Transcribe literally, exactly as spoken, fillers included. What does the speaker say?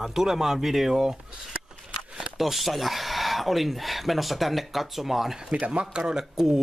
Tulemaan video tossa ja olin menossa tänne katsomaan, mitä makkaroille kuuluu.